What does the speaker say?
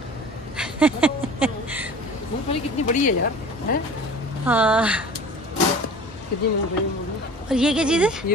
मूंगफली कितनी बड़ी है यार, हैं? हाँ। कितनी मूंगफली? और ये क्या चीज़ है?